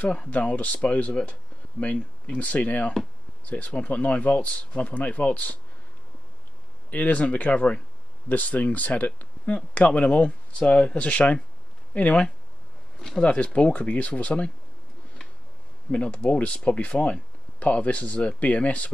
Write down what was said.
Then I'll dispose of it. I mean, you can see now, so it's 1.9 volts, 1.8 volts. It isn't recovering. This thing's had it. Can't win them all, so that's a shame. Anyway, I don't know if this board could be useful for something. I mean, not the board is probably fine. Part of this is a BMS.